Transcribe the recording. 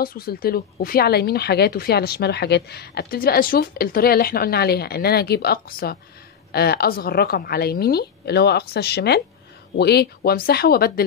وصلت له وفي على يمينه حاجات وفي على شماله حاجات. ابتدي بقى أشوف الطريقة اللي إحنا قلنا عليها، ان أنا أجيب أقصى أصغر رقم على يميني اللي هو أقصى الشمال، وإيه وامسحه وابدل.